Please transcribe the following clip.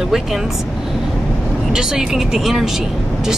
Wiccans, just so you can get the energy. Just